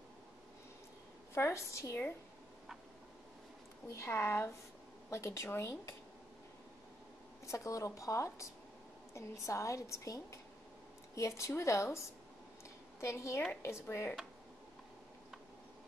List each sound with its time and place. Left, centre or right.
1.3 s a woman's voice: left
3.9 s a woman's voice: left
7.4 s a woman's voice: left
13.0 s a woman's voice: left